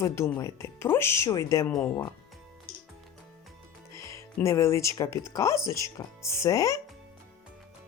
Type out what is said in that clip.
Ви думаєте, про що йде мова? Невеличка підказочка – це.